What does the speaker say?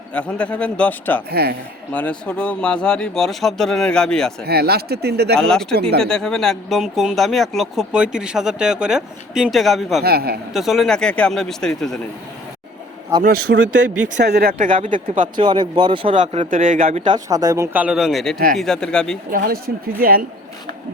এখন দেখাবেন 10টা। হ্যাঁ। মানে ছোট, মাঝারি, বড় সব ধরনের গাভী আছে। হ্যাঁ, লাস্টে তিনটে দেখাবো। আর লাস্টে তিনটে দেখাবেন একদম কম দামি, 1,35,000 টাকা করে তিনটে গাভী পাবেন। হ্যাঁ। তো চলুন একে একে আমরা বিস্তারিত জেনে নিই। আমরা শুরুতেই বিগ সাইজের একটা গাভী দেখতে পাচ্ছি, অনেক বড় সড়ো আকৃতির এই গাভীটা, সাদা এবং কালো রঙের। এটা কি জাতের গাভী? এটা হলস্টিন ফ্রিজিয়ান।